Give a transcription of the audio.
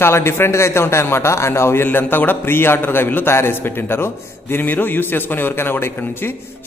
చాలా డిఫరెంట్ గా అయితే ఉంటాయన్నమాట. అండ్ వీళ్ళంతా కూడా ప్రీ ఆర్డర్ గా వీళ్ళు తయారు చేసి పెట్టింటారు. దీన్ని మీరు యూస్ చేసుకుని ఎవరికైనా కూడా ఇక్కడ నుంచి.